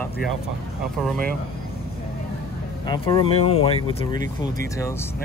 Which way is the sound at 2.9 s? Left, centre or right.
Centre.